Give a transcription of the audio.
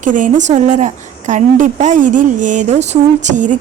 சொல்லுறான். கண்டிப்பா இதில் ஏதோ சூழ்ச்சி.